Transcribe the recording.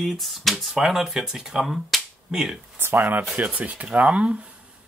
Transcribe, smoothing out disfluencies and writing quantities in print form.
Geht's mit 240 Gramm Mehl. 240 Gramm.